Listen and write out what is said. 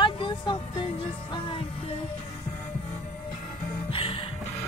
I do something just like this.